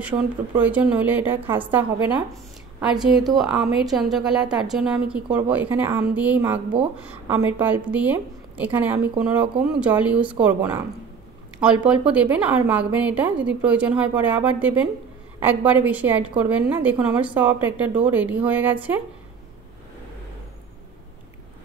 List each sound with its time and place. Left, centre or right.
0.1 s speech: centre
0.6 s a woman's voice: centre